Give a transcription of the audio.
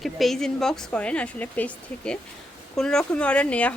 Page inbox করেন, আসলে page থেকে কোনো রকমের অর্ডার নেওয়া।